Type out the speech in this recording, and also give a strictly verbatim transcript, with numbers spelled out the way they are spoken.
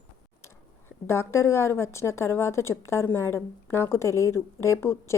డాక్టరుగారు వచ్చిన తరువాత చెప్తారు మేడమ్. నాకు తెలీదు. రేపు.